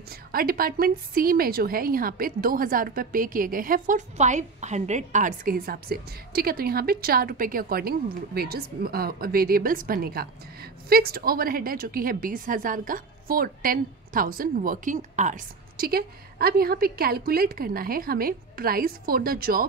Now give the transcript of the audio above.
और डिपार्टमेंट सी में जो है यहाँ पे 2000 रुपये पे किए गए हैं फॉर 500 आवर्स के हिसाब से, ठीक है। तो यहाँ पे 4 रुपये के according wages variables बनेगा। फिक्स्ड ओवरहेड है जो कि है 20,000 का for 10,000 working hours, ठीक है। अब यहाँ पे कैलकुलेट करना है हमें price for the job.